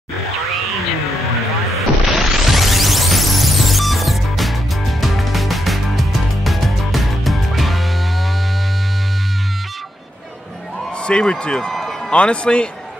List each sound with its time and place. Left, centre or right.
2.1 s music: centre
11.1 s speech: left